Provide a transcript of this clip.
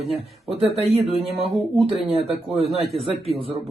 Вот это їду і не могу утреннее такое, знаете, запил зробити.